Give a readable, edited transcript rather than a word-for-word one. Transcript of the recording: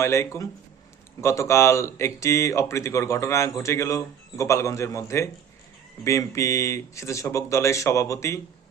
আলাইকুম। গতকাল একটি অপ্রীতিকর ঘটনা ঘটে গেল গোপালগঞ্জের মধ্যে। বিএনপি স্বেচ্ছাসেবক দলের সভাপতি।